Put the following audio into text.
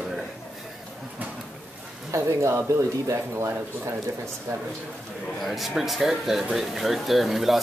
Having Billy D back in the lineup, what kind of difference did that make? It just brings character, great character. I mean, we lost.